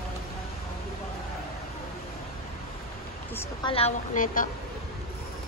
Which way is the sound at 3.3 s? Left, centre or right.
Centre.